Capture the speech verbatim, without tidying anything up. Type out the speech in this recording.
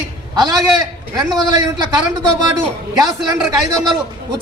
అలాగే రెండు వందల యూనిట్ల కరెంటుతో పాటు గ్యాస్ సిలిండర్కి ఐదు వందలు.